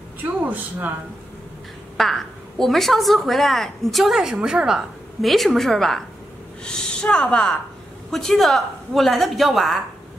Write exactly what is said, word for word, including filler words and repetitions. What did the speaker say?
就是啊。爸，我们上次回来你交代什么事儿了？没什么事儿吧？是啊，爸，我记得我来的比较晚。